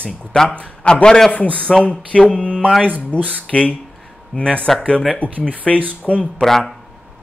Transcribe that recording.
Tá? Agora é a função que eu mais busquei nessa câmera, o que me fez comprar.